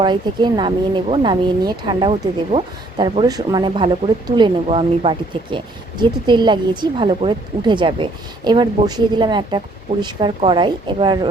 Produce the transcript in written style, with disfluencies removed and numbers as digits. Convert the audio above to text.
কড়াই থেকে নামিয়ে নেব, নামিয়ে নিয়ে ঠান্ডা হতে দেব। তারপরে মানে ভালো করে তুলে নেব আমি বাটি থেকে, যেহেতু তেল লাগিয়েছি ভালো করে উঠে যাবে। এবার বসিয়ে দিলাম একটা পরিষ্কার কড়াই। এবার